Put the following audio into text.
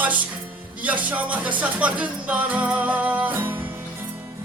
Aşk yaşamak yaşatmadın bana.